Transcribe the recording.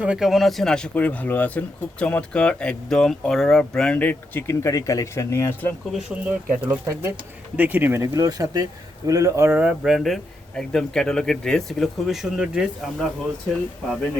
সবাই কেমন আছেন? আশা করি ভালো আছেন। খুব চমৎকার একদম অরোরা ব্র্যান্ডের chicken curry collection নিয়ে আসলাম। খুবই সুন্দর ক্যাটালগ থাকবে, দেখে নেবেন। এগুলোর সাথে এগুলো হলো অরোরা ব্র্যান্ডের একদম ক্যাটালগের ড্রেস। এগুলো খুবই সুন্দর ড্রেস, আমরা হোলসেল পাবেন।